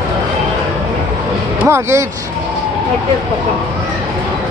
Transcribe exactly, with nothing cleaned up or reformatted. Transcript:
Come on, Gage. Like this, Papa.